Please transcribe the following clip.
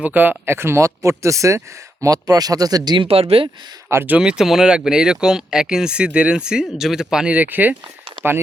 পোকা এখন মথ পড়তেছে, মথ পড়ার সাথে সাথে ডিম পারবে। আর জমিতে মনে রাখবেন এইরকম 1 ইঞ্চি 1.5 ইঞ্চি জমিতে পানি রেখে পানি।